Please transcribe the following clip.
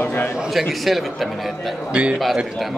Senkin selvittäminen, että päästiin tänne.